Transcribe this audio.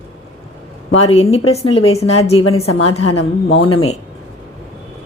వారు ఎన్ని ప్రశ్నలు వేసినా జీవని సమాధానం మౌనమే.